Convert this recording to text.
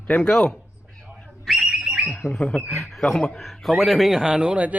เจมส์ go. เขาไม่ได้วิ่งหาหนูนะเจ.